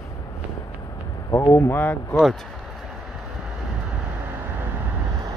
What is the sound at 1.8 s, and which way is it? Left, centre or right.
Speech, left.